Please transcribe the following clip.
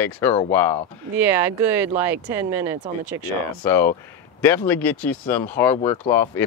Takes her a while. Yeah, a good like 10 minutes on the Chickshaw. Yeah, so definitely get you some hardware cloth.